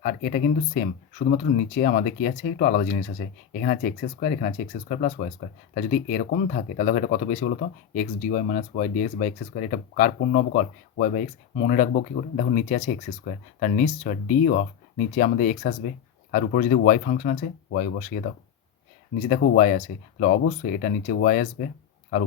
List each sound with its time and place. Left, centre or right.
0.0 s speech: left
19.3 s speech: left